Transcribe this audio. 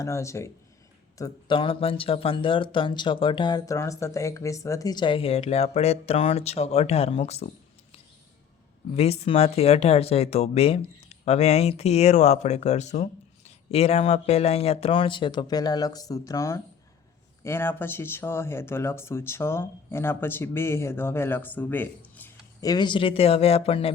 ન જાય તો 3 પંચા 15, 3 છ 18, 3 સત્તા 21 વધી જાય છે, એટલે આપણે 3 6 18 મૂકશું. 20માંથી 18 જાય તો 2. હવે અહીંથી એરો આપણે કરશું. એરામાં પહેલાં અહીંયા 3 છે તો પહેલાં લખશું 3, એના પછી 6 છે તો લખશું 6, એના પછી 2 છે તો હવે લખશું 2. એવી જ રીતે હવે આપણને.